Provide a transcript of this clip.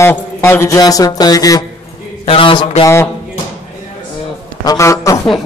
Love you, Justin. Thank you. An awesome guy. I'm not.